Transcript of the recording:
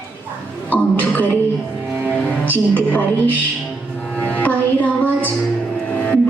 অন্ধকারে চিনতে পারিস পায়ের আওয়াজ?